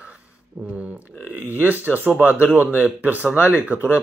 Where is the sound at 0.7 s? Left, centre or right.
Right.